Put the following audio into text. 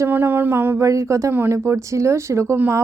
যেমন আমার মামা বাড়ির কথা মনে পড়ছিল, সেরকম মা।